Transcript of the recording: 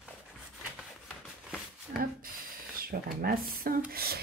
Hop, je ramasse.